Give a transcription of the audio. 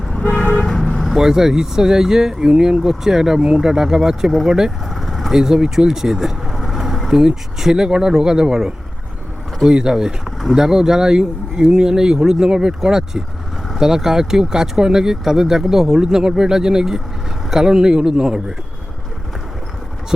পয়সার হিস্সা চাইছে, ইউনিয়ন করছে, একটা মোটা টাকা পাচ্ছে পকেটে, এইসবই চলছে এদের। তুমি ছেলে কটা ঢোকাতে পারো ওই হিসাবে। দেখো যারা ইউনিয়নে এই হলুদ নাম্বার প্লেট করাচ্ছে তারা কেউ কাজ করে নাকি? তাদের দেখো তো হলুদ নাম্বার প্লেট আছে নাকি? কারণ নেই হলুদ নাম্বার প্লেট।